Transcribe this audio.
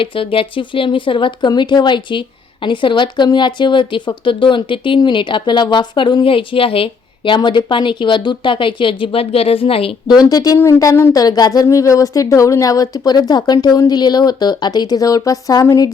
गॅसची फ्लेम ही सर्वात कमी ठेवायची आणि सर्वात कमी आचेवरती फक्त 2 ते 3 मिनिट आपल्याला वाफ काढून घ्यायची आहे. यामध्ये पाणी किंवा दूध टाकायची अजिबात गरज नाही. 2 ते 3 मिनिटांनंतर गाजर मी व्यवस्थित ढवळून यावरती परत झाकण ठेवून दिलेलं होतं. आता इथे जवळपास 6 मिनिट.